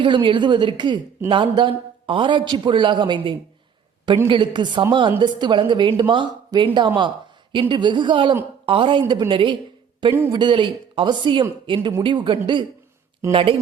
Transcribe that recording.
எழுதுவதற்கு நான் தான் ஆராய்ச்சி பொருளாக அமைந்தேன். பெண்களுக்கு சம அந்தஸ்து வழங்க வேண்டுமா வேண்டாமா என்று வெகுகாலம் ஆராய்ந்த பின்னரே பெண் விடுதலை அவசியம் என்று முடிவு கண்டு.